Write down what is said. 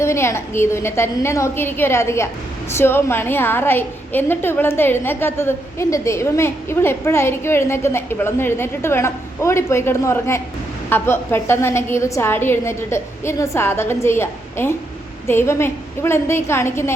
ഗീതുവിനെയാണ്. ഗീതുവിനെ തന്നെ നോക്കിയിരിക്കുക രാധിക. ഷോ, മണി 6ആയി, എന്നിട്ടും ഇവളെന്താ എഴുന്നേക്കാത്തത്? എന്റെ ദൈവമേ, ഇവളെപ്പോഴായിരിക്കും എഴുന്നേക്കുന്നത്? ഇവളൊന്ന് എഴുന്നേറ്റിട്ട് വേണം ഓടിപ്പോയി കിടന്ന് ഉറങ്ങാൻ. അപ്പോൾ പെട്ടെന്ന് തന്നെ ഗീതു ചാടി എഴുന്നേറ്റിട്ട് ഇരുന്ന് സാധകം ചെയ്യുക. ദൈവമേ, ഇവളെന്താ ഈ കാണിക്കുന്നേ?